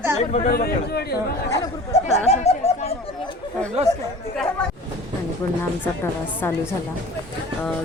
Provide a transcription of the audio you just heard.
आणि पुन्हा आमचा प्रवास चालू झाला.